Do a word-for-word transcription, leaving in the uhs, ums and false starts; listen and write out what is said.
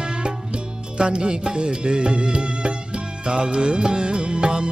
තනිකඩ තවම මම.